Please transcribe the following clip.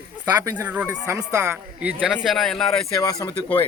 స్థాపించినటువంటి సంస్థ ఈ జనసేన ఎన్ఆర్ఐ సేవా సమితి కువైట్.